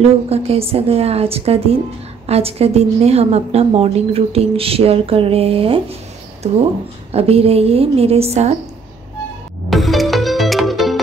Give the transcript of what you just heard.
लोगों का कैसा गया आज का दिन? आज का दिन में हम अपना morning routine share कर रहे हैं, तो अभी रहिए मेरे साथ।